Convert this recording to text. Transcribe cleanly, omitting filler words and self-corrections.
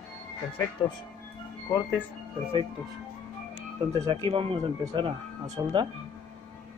Perfectos, cortes perfectos. Entonces aquí vamos a empezar a soldar.